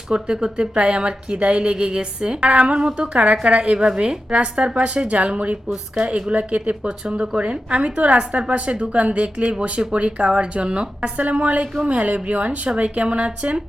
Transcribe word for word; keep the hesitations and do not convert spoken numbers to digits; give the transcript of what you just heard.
করতে করতে প্রায় আমার খিদাই লেগে গেছে। আর আমার মতো কারা কারা এভাবে রাস্তার পাশে ঝালমুড়ি, ফুচকা এগুলা খেতে পছন্দ করেন? আমি তো রাস্তার পাশে দোকান দেখলেই বসে পড়ি খাওয়ার জন্য। আসসালামু আলাইকুম, হ্যালো এভরিওয়ান, সবাই কেমন আছেন?